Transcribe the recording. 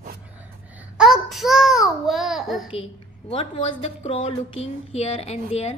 A crow. Okay. What was the crow looking here and there?